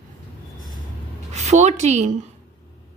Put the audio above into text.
14.